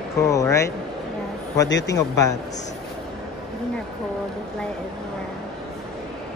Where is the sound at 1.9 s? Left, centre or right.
Centre.